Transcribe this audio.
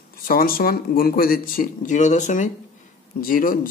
সমান সমান গুণ করে দিচ্ছি 0.0।